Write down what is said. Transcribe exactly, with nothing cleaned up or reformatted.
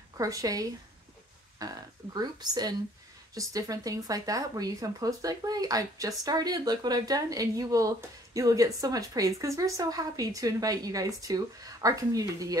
crochet uh, groups and just different things like that where you can post like, hey, I've just started, look what I've done, and you will you will get so much praise because we're so happy to invite you guys to our community.